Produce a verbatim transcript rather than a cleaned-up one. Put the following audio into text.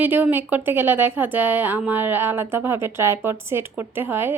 Video make করতে গেলে দেখা যায় আমার আলাদাভাবে ট্রাইপড সেট করতে হয়।